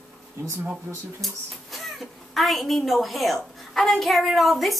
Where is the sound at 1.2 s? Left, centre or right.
Centre.